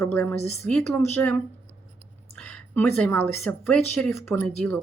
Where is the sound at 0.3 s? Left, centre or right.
Left.